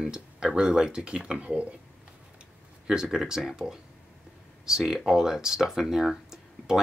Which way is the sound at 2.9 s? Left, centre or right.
Centre.